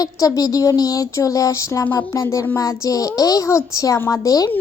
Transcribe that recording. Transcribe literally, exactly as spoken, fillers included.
একটা ভিডিও নিয়ে চলে আসলাম আপনাদের মাঝে। এই হচ্ছে আমাদের।